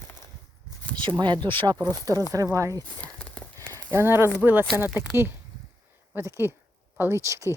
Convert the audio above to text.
Що моя душа просто розривається. І вона розбилася на такі, отакі палички.